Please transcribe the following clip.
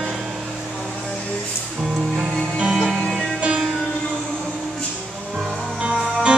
(no speech)